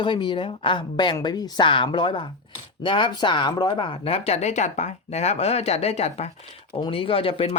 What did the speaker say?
ค่อยมีแล้วอ่ะแบ่งไปพี่300 บาทนะครับ300 บาทนะครับ จัดได้จัดไปนะครับ เออจัดได้จัดไป องค์นี้ก็จะเป็น